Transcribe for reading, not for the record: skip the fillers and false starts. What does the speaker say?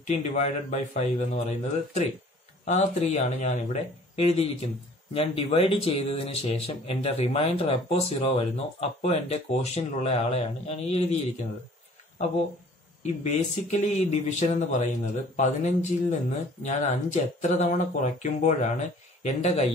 15 divided by 5 എന്ന് പറയുന്നത് 3. ആ 3 ആണ് ഞാൻ ഇവിടെ എഴുതിയിരിക്കുന്നത്. ഞാൻ ഡിവൈഡ് ചെയ്തതിന് ശേഷം എന്റെ റിമൈൻഡർ എപ്പോ 0 വരുന്നോ അപ്പോൾ എന്റെ കോഷ്യനിലുള്ള ആളെയാണ് ഞാൻ ഈ എഴുതിയിരിക്കുന്നത്. അപ്പോൾ ഈ ബേസിക്കലി ഈ ഡിവിഷൻ എന്ന് പറയുന്നത് 15-ൽ നിന്ന് ഞാൻ 5 എത്ര തവണ കുറയ്ക്കുമ്പോഴാണ് എന്റെ കയ്യിൽ